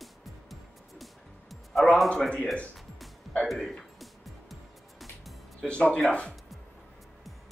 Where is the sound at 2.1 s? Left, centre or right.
Centre.